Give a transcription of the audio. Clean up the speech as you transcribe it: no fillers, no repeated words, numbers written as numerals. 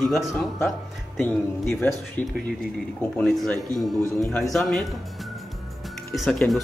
Irrigação, tá? Tem diversos tipos de componentes aí que induzem o enraizamento. Esse aqui é meu